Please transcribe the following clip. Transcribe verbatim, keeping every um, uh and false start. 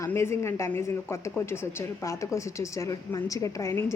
Amazing అంటే amazing. కొత్త coaches వచ్చారు, పాత కోచెస్ వచ్చారు, మంచిగా ట్రైనింగ్.